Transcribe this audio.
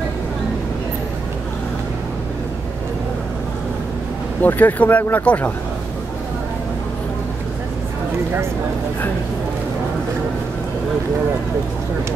¿Vos querés comer alguna cosa?